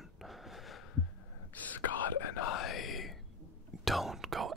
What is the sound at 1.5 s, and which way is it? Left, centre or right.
Whispering, left.